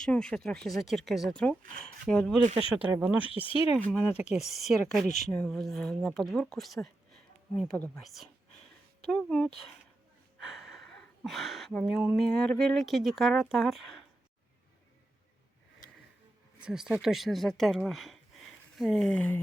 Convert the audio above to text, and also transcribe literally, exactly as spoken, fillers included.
Ще трохи затірки затру. І от буде те, що треба. Ножки сірі, у мене таке сіре-коричневе на подворку все. Мені подобається. То от. Во мне умер великий декоратор. Це остаточно затерла. Е,